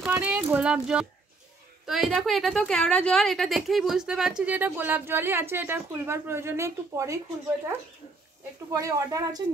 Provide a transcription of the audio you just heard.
পরে গোলাপ জল। তো এই দেখো, এটা তো কেওড়া জল, এটা দেখেই বুঝতে পারছি যে এটা গোলাপ জলই আছে। এটা খুলবার প্রয়োজনে একটু পরেই খুলবো, এটা একটু পরে অর্ডার আছে।